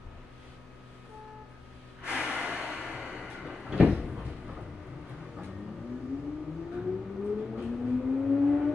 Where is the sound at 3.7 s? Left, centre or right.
Centre.